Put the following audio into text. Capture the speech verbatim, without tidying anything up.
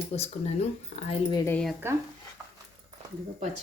పోసుకున్నాను. Oil వేడయ్యాక ఇదిగో పచ్చి.